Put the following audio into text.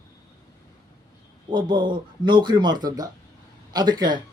ಒಬ್ಬ ನೌಕರಿ ಮಾಡ್ತಿದ್ದ. ಅದಕ್ಕೆ.